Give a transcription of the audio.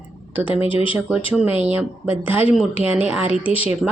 તો તમે જોઈ શકો છો, મેં અહીંયા બધા જ મુઠિયાને આ રીતે શેપમાં.